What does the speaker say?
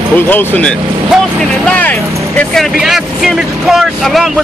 Who's hosting it? Hosting it live. It's going to be Aztec Image, of course, along with